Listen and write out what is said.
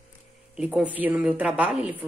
Ele confia no meu trabalho, ele falou.